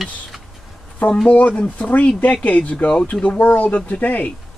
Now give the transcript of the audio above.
From more than 3 decades ago to the world of today.